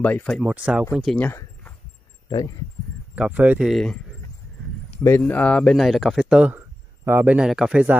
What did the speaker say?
7,1 sào quý anh chị nhé. Đấy, cà phê thì bên này là cà phê tơ và bên này là cà phê già.